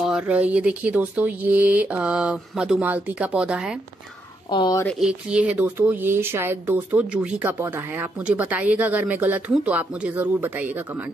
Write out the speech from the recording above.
और ये देखिए दोस्तों, ये मधुमालती का पौधा है। और एक ये है दोस्तों, ये शायद दोस्तों जूही का पौधा है। आप मुझे बताइएगा अगर मैं गलत हूं तो आप मुझे जरूर बताइएगा कमेंट।